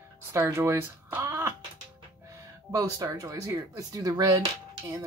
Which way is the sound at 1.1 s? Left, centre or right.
Right.